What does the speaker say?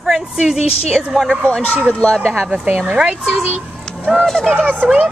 Friend Susie, she is wonderful and she would love to have a family. Right, Susie? Oh, look at that sweet.